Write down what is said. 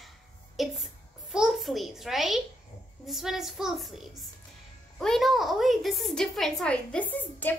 It's full sleeves, right? This one is full sleeves. Wait, no, oh wait, this is different. Sorry, this is different.